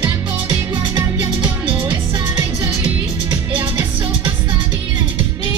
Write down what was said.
Tempo di guardarti attorno e sarai già lì. E adesso basta dire.